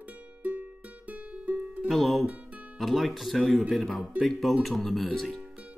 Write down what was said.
Hello, I'd like to tell you a bit about Big Boat on the Mersey.